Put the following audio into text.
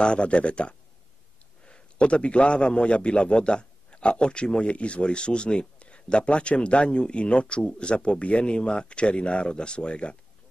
Glava 9. O da bi glava moja bila voda, a oči moje izvori suzni, da plačem danju i noću za pobijenima kćeri naroda svojega.